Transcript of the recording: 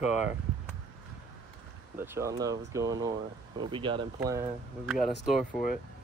Car. Let y'all know what's going on, what we got in plan, what we got in store for it.